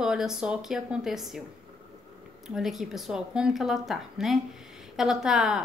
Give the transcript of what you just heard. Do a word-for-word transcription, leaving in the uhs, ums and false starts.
Olha só o que aconteceu. Olha aqui, pessoal, como que ela tá, né? Ela tá.